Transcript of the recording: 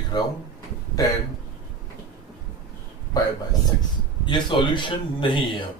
लिख रहा हूं tan pi by 6। ये सॉल्यूशन नहीं है।